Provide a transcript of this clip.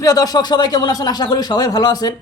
প্রিয় দর্শক, সবাই কেমন আছেন? আশা করি সবাই ভালো আছেন।